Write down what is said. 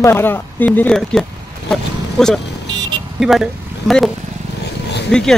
हमारा 3 दिन किया उस हमारे को भी किया।